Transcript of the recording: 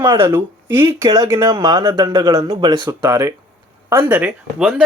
ಮಾಡಲು ಈ ಕೆಳಗಿನ ಮಾನದಂಡಗಳನ್ನು ಬಳಸುತ್ತಾರೆ. ಅಂದರೆ.